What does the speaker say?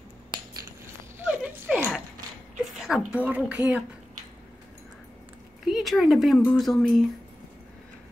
What is that? Is that a bottle cap? Are you trying to bamboozle me?